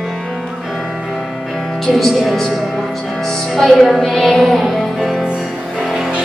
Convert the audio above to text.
Tuesdays for watching Spider-Man.